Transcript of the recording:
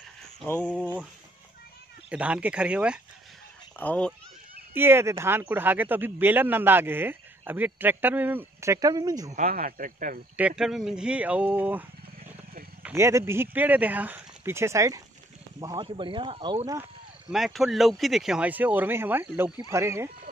और ये धान के खरही हवय, और ये दे धान कुढ़ा गे, तो अभी बेलन नंदा गे हे। अभी ये ट्रैक्टर में मिंजहू? हाँ, हाँ, ट्रैक्टर में। ट्रैक्टर में मिंजही। और ये दे बिही के पेड़ दे, हाँ, पीछे साइड बहुत ही बढ़िया। और ना मैं एक ठो लौकी देखे हूँ, ऐसे ओरमे हवय, लौकी फरे हे।